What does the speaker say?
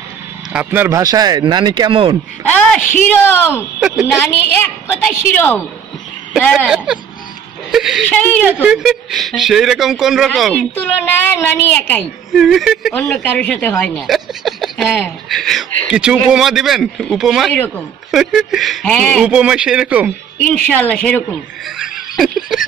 আপনার ভাষায় নানি কেমন? শিরম নানি, এক কথা শিরম। হ্যাঁ, সেই রকম। সেই রকম কোন রকম? তুলনা নানি একাই, অন্য কারোর সাথে হয় না। হ্যাঁ, কিছু উপমা দিবেন? উপমা সেই রকম। হ্যাঁ, উপমা সেরকম, ইনশাআল্লাহ সেরকম।